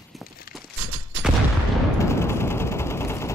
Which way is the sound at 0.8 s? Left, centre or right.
Right.